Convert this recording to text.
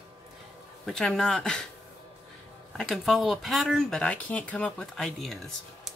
Which I'm not, I can follow a pattern, but I can't come up with ideas.